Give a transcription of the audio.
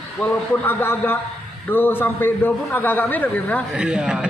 Walaupun agak-agak do sampai do pun agak-agak mirip ya. Iya.